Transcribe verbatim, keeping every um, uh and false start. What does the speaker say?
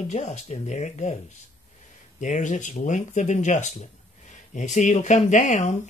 Adjust, and there it goes. There's its length of adjustment. And you see, it'll come down.